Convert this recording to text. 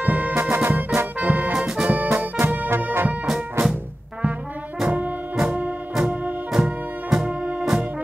(no speech)